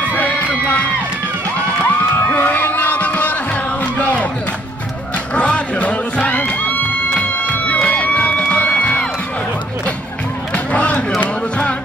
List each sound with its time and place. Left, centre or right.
0.1 s crowd: left
1.8 s music: left
5.3 s music: left
6.3 s music: left
10.5 s a sound: left